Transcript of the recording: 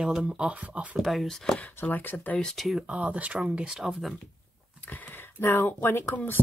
them off the bows. So like I said, those two are the strongest of them. Now, when it comes